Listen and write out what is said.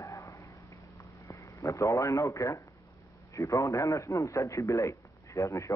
That's all I know, Kent. She phoned Henderson and said she'd be late. She hasn't showed.